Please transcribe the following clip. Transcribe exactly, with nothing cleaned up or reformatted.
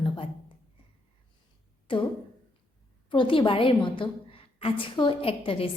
ধন্যবাদ। তো প্রতিবারের মতো আজকেও একটা রেসিপি।